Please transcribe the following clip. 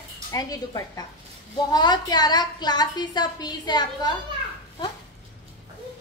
And ये दुपट्टा बहुत प्यारा क्लासी सा पीस है आपका। हाँ?